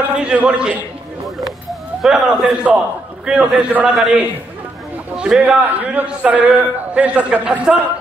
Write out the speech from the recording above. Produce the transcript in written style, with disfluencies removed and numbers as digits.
25日、富山の選手と福井の選手の中に指名が有力視される選手たちがたくさん。